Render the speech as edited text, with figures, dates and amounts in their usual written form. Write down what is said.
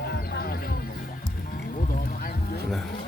Mana.